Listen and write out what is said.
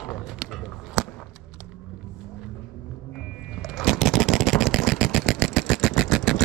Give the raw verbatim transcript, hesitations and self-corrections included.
Yeah, yeah.